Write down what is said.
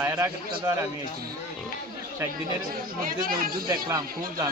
এর আগে তো আর আমি আইছি 4 দিনের মধ্যে যদ্দূর দেখলাম খুব।